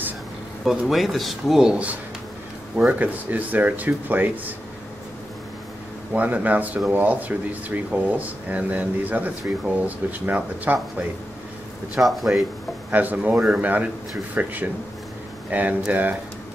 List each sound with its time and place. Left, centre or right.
0.7 s speech: centre; by 4.6 s right
6.1 s speech: right
11.9 s speech: centre
12.9 s speech: right